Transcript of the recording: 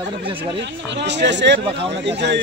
पनि विशेष गरी Stay safe, enjoy.